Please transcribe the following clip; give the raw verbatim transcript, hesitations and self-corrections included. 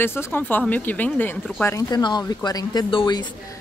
Preços conforme o que vem dentro, quarenta e nove, quarenta e dois.